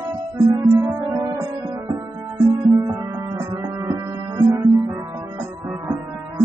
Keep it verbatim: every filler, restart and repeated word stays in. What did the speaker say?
(no speech)